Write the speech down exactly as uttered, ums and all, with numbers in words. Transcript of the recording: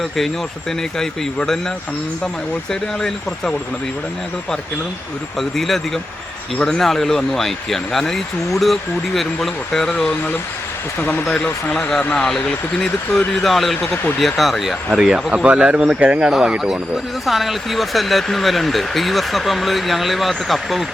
കഴിഞ്ഞ വർഷത്തേനേക്കായി ഇപ്പോൾ ഇവിടെ തന്നെ കണ്ട ഹോൾസെയിൽ ഞങ്ങൾ കയ്യിൽ കുറച്ചാണ് കൊടുക്കുന്നത്. ഇവിടെ തന്നെ ഞങ്ങൾക്ക് പറിക്കുന്നതും ഒരു പകുതിയിലധികം ഇവിടെ തന്നെ ആളുകൾ വന്ന് വാങ്ങിക്കുകയാണ്. കാരണം ഈ ചൂട് കൂടി വരുമ്പോഴും ഒട്ടേറെ രോഗങ്ങളും ഉഷ്ണസംബന്ധമായിട്ടുള്ള പ്രശ്നങ്ങളാണ് കാരണം ആളുകൾക്ക് പിന്നെ ഇതിപ്പോൾ ഒരുവിധം ആളുകൾക്കൊക്കെ പൊടിയൊക്കെ അറിയാം. അറിയാം. അപ്പോൾ എല്ലാവരും വന്ന് കിഴങ്ങാണ് വാങ്ങിയിട്ട് പോകുന്നത്. ഒരുവിധം സാധനങ്ങൾക്ക് ഈ വർഷം എല്ലാറ്റിനും വില ഉണ്ട്. ഇപ്പോൾ ഈ വർഷം ഇപ്പോൾ നമ്മൾ ഞങ്ങൾ ഈ ഭാഗത്ത് കപ്പ.